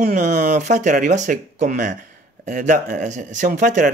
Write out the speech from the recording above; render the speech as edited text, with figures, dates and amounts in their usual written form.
Un fighter arrivasse con me, se un fighter